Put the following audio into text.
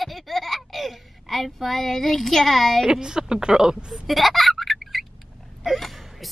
I farted again. You're so gross.